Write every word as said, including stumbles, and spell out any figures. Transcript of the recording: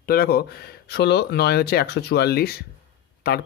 তো দেখো, ষোলো নয় হচ্ছে একশো চুয়াল্লিশ, তার।